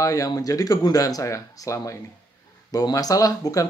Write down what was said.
Yang menjadi kegundahan saya selama ini. Bahwa masalah bukan